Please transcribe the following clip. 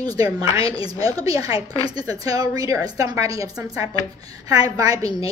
Use their mind as well. It could be a high priestess, a tarot reader, or somebody of some type of high vibing nature.